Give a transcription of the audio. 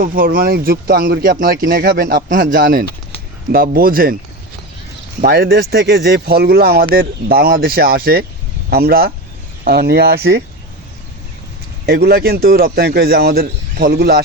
Formalin যুক্ত আঙ্গুর কি আপনারা কিনে খাবেন? আপনারা জানেন বা বোঝেন, বাইরের দেশ থেকে যে ফলগুলো আমাদের বাংলাদেশে আসে, আমরা নিয়ে আসি, এগুলা কিন্তু রপ্তানি করে যে আমাদের ফলগুলো।